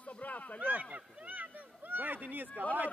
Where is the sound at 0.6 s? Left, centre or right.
Right.